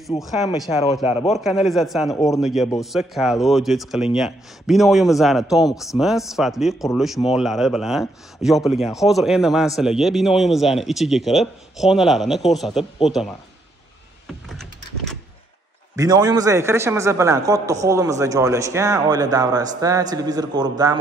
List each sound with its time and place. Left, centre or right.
0.2 s a man's voice: centre
1.0 s a man's voice: left
1.7 s a man's voice: centre
2.1 s speech: centre
2.4 s a man's voice: centre
14.2 s power windows: centre
16.0 s a man's voice: centre